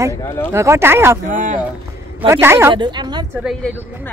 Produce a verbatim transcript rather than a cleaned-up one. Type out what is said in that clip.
Rồi có trái không? Có trái không? Được ăn hết seri đây luôn.